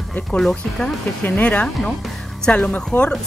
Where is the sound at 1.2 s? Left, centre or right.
Left.